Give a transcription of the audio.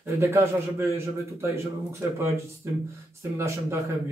dekarza, żeby tutaj, żeby mógł sobie poradzić z tym naszym dachem.